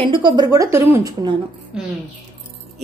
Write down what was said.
ఎండు కొబ్బరి కూడా తురిమి ఉంచుకున్నాను.